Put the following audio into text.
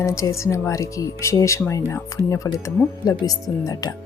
చేసిన వారికి విశేషమైన పుణ్య ఫలితము లభిస్తుందట.